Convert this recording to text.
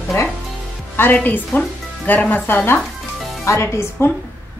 அரை டீஸ்பூன் கரம் மசாலா, அரை டீஸ்பூன்.